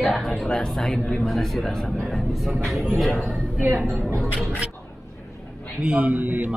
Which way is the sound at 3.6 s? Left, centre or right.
Right.